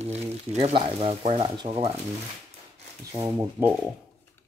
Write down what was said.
Chỉ ghép lại và quay lại cho các bạn cho một bộ.